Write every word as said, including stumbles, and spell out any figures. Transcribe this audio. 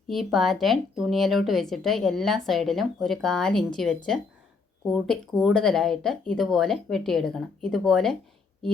ഈ പാറ്റേൺ തുണിയിലോട്ട് വെച്ചിട്ട് എല്ലാ സൈഡിലും ഒരു കാലിഞ്ച് വെച്ച് കൂട്ടി കൂടുതലായിട്ട് ഇതുപോലെ വെട്ടിയെടുക്കണം. ഇതുപോലെ. ഈ.